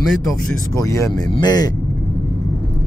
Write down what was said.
My to wszystko jemy. My!